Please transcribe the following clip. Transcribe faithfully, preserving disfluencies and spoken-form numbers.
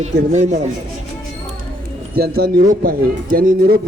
किरमई madam, ज्यांचा निरोप आहे, ज्यांनी निरोप.